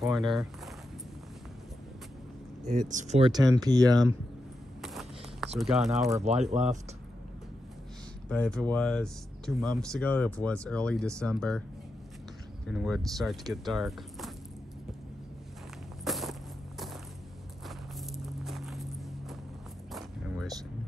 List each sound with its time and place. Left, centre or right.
2.7 s speech: right
4.8 s a sound: centre
5.6 s speech: centre
6.5 s speech: right
8.3 s speech: centre
12.6 s speech: centre
16.0 s walk: centre
19.9 s a sound: centre